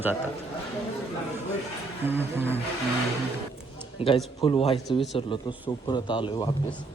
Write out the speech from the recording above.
जातात. गाईज, फुल व्हायचं विसरलो तो, सो परत आलोय वापस.